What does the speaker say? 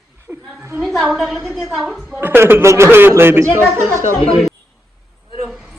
तुम्ही जाऊन टाकलं की ते जाऊन बरोबर. बघ घेतलंय ते. ते कसं लक्षात.